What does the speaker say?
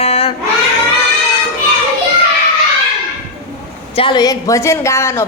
ચાલો, એક ભજન ગાવાનો.